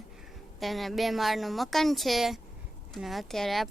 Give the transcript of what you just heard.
તેને બે માળનું મકાન છે અને અત્યારે.